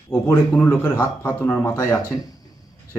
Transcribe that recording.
ওপরে কোনো লোকের হাত ফাত ওনার মাথায় আছেন।